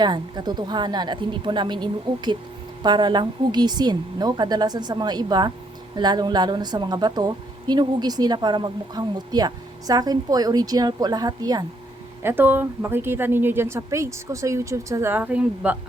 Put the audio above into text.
Yan, katotohanan at hindi po namin inuukit para lang hugisin, no? Kadalasan sa mga iba, lalong-lalo na sa mga bato, hinuhugis nila para magmukhang mutya. Sa akin po ay original po lahat yan. Ito, makikita ninyo dyan sa page ko sa YouTube, sa aking